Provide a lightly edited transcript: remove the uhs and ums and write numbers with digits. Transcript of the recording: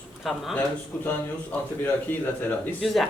Tamam. Nervus cutaneus antebrachii lateralis. Güzel.